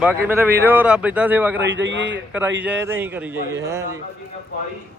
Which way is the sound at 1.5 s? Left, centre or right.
Right.